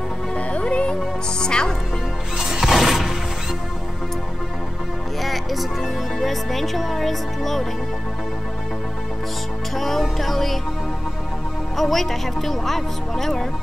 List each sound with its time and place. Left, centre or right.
0.5 s music: left
1.4 s speech: centre
2.3 s music: centre
5.2 s speech: centre
9.8 s a woman's voice: centre
11.7 s a woman's voice: centre